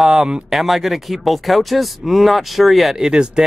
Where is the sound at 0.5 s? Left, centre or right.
Centre.